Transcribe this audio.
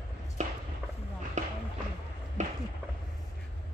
Thank you.